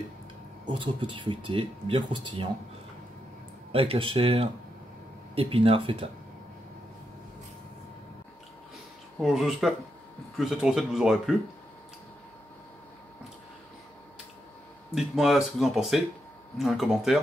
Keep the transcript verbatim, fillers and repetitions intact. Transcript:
Autre petit feuilleté, bien croustillant, avec la chair épinard feta. Bon, j'espère que cette recette vous aura plu. Dites-moi ce que vous en pensez dans un commentaire.